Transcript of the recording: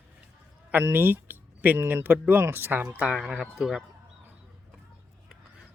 อันนี้เป็นเงินพดด้วงสามตานะครับดูครับ